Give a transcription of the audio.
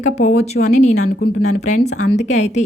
పోవచ్చు అని నేను అనుకుంటున్నాను ఫ్రెండ్స్. అందుకే అయితే.